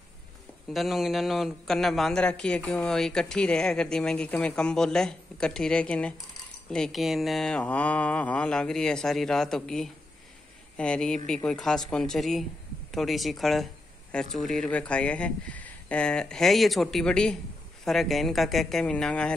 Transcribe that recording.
दोनों की दोनों कन्ना बांध रखी है, क्यों इकट्ठी रहा करदी मैं कि कमे कम बोले इकट्ठी रह के ने, लेकिन हाँ हाँ लग रही है, सारी रात होगी। है भी कोई खास कौन चरी, थोड़ी सी खड़ है चूरी रुपये खाए है। है ये छोटी बड़ी फर्क है इनका, क्या क्या महीना का है।